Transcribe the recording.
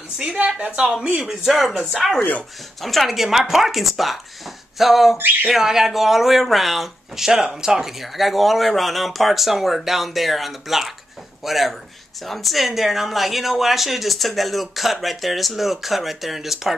You see that? That's all me, Reserve Lazario. So I'm trying to get my parking spot. So, you know, I gotta go all the way around. Shut up, I'm talking here. I gotta go all the way around. Now I'm parked somewhere down there on the block. Whatever. So I'm sitting there and I'm like, you know what? I should have just took that little cut right there, this little cut right there, and just parked.